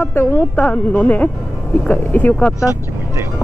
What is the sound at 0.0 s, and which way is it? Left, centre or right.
Speech, left.